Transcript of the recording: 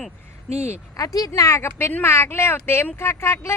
นี่ อาทิตย์หน้าก็เป็นหมากแล้วเต็มคักๆเล